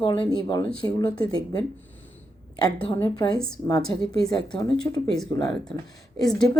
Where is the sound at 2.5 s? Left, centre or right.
Centre.